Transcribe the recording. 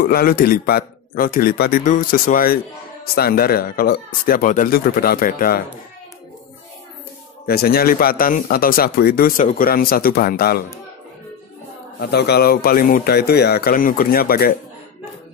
Lalu dilipat. Kalau dilipat itu sesuai standar ya. Kalau setiap hotel itu berbeda-beda. Biasanya lipatan atau sabuk itu seukuran satu bantal. Atau kalau paling mudah itu ya kalian ngukurnya pakai.